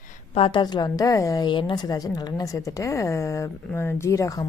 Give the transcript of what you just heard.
பாத்திரத்தில் வந்து எண்ணெய் சேர்த்தாச்சு. நல்லெண்ணெய் சேர்த்துட்டு ஜீரகம்.